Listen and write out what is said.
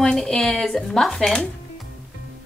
One is Muffin.